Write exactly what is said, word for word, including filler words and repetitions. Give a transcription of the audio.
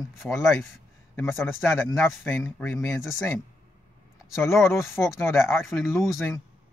For life, they must understand that nothing remains the same. So a lot of those folks know that actually losing.